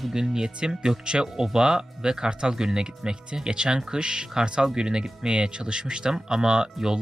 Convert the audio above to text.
Bugün niyetim Gökçeova ve Kartal Gölü'ne gitmekti. Geçen kış Kartal Gölü'ne gitmeye çalışmıştım ama yol